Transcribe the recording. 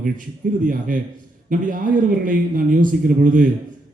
மகிழ்ச்சி. இறுதியாக நம்முடைய ஆயர் அவர்களை நான் யோசிக்கிற பொழுது,